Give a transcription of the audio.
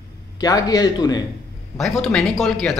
क्या किया है तूने? भाई वो तो मैंने कॉल किया था।